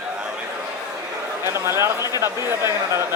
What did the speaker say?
മലയാളത്തിലേക്ക് ഡബ് ചെയ്തപ്പോൾ എങ്ങനെയുണ്ടായിരുന്നു?